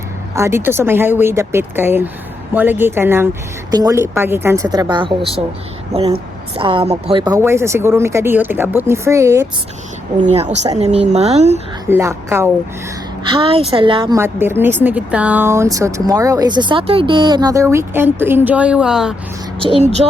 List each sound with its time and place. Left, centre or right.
0.3 s a woman's voice: centre
10.3 s a woman's voice: right
11.9 s a woman's voice: centre
19.5 s a woman's voice: centre